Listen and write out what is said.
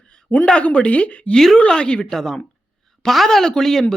உண்டாகும்படி இருளாகி விட்டதாம். பாதாள குழி என்பது.